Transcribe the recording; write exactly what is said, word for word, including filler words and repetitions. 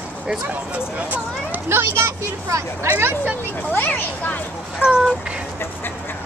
There's No, you gotta see the front. I wrote something hilarious on it. Honk.